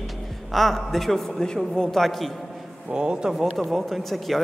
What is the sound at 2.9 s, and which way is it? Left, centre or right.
Speech, right.